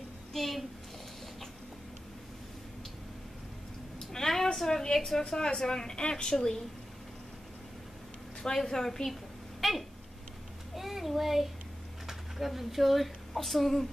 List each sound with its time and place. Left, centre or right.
0.3 s a child's voice: centre
4.0 s a sound: centre
4.6 s a woman's voice: centre
8.5 s a woman's voice: centre
9.6 s a sound: centre
12.1 s speech: centre